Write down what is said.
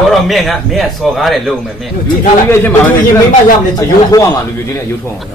တော့မင်းကစော်ကားတယ်လို့မယ်မင်း လူပြိုကြီးပဲဖြစ်မှာပဲ ရင်မိမရမလဲ အယိုးထိုးရမှာလူပြိုကြီးနဲ့အယိုးထိုးရမှာ။